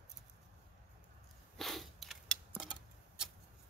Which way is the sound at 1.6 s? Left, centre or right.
Centre.